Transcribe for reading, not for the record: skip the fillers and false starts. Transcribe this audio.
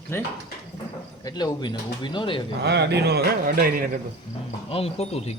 નહીં. એટલે ઊભી ન રહી શકે. હા, અડી નો હે, અડાઈ નહીં નકર તો. આમ ખોટું થઈ.